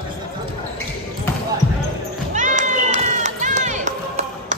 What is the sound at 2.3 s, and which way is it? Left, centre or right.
Run, right.